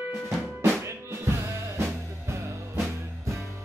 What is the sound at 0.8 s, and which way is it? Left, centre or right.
Music, right.